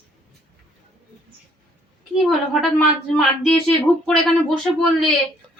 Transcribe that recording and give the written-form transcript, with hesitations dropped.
কি হলো, হঠাৎ মাঠ দিয়ে এসে ঘুপ করে এখানে বসে পড়লে?